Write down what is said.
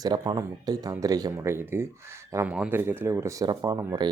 சிறப்பான முட்டை தாந்திரிக முறை இது. ஏன்னா மாந்திரிகத்திலே ஒரு சிறப்பான முறை.